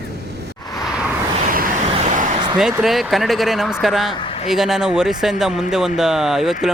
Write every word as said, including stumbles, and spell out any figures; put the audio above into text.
ಸ್ನೇಹಿತರೆ, ಕನ್ನಡಿಗರೇ, ನಮಸ್ಕಾರ. ಈಗ ನಾನು ಒರಿಸ್ಸಾಯಿಂದ ಮುಂದೆ ಒಂದು ಐವತ್ತು ಕಿಲೋ.